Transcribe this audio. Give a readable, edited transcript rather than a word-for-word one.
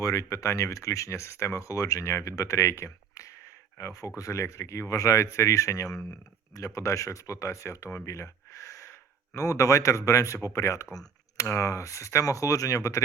Обговорюють питання відключення системи охолодження від батарейки Focus Electric і вважають це рішенням для подальшої експлуатації автомобіля. Ну, давайте розберемося по порядку. Система охолодження батарейки.